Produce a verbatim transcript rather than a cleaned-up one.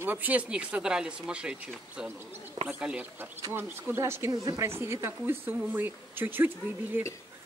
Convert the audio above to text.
Вообще с них содрали сумасшедшую цену на коллектор. Вон, с Кудашкина запросили такую сумму, мы чуть-чуть выбили.